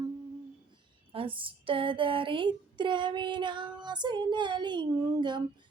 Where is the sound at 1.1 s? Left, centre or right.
Right.